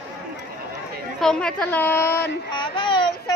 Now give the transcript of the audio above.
ทรงพระเจริญ ขอพระองค์